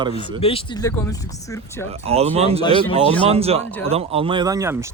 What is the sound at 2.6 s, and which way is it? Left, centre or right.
Speech, centre.